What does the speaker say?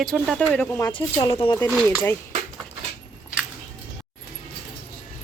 পেছনটাতেও এরকম আছে, চলো তোমাদের নিয়ে যাই।